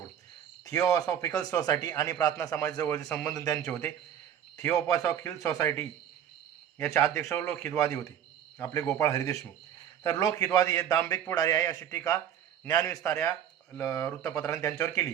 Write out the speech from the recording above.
Theosophical society आणि प्रार्थना समाज जवळचे संबंध त्यांचे होते. थिओसॉफिकल सोसायटी याचे अध्यक्ष लोकहितवादी होते आपले गोपाळ हरी देशमुख. तर लोकहितवादी हे दांभिक पुढारी आहे अशी टीका ज्ञानविस्तार या वृत्तपत्राने त्यांच्यावर केली.